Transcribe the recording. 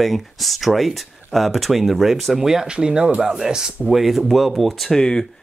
Straight between the ribs, and we actually know about this with World War II.